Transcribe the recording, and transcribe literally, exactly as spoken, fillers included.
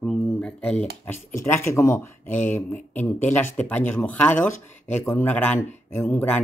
El, el traje como eh, en telas de paños mojados, eh, con una gran, eh, un gran